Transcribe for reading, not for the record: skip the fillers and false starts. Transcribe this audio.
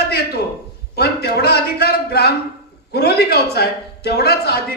देतो, पण तेवढा अधिकार ग्राम कुरोली गावचा आहे, तेवढाच अधिकार.